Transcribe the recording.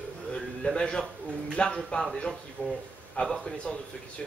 La majeure ou une large part des gens qui vont avoir connaissance de ce questionnaire.